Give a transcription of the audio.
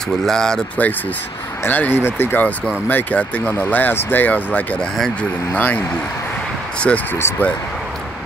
To a lot of places, and I didn't even think I was going to make it. I think on the last day I was like at 190 sisters, but